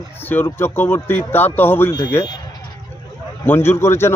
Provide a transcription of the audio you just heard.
শ্রী অরূপ চক্রবর্তী তার তহবিল থেকে মঞ্জুর করেছেন।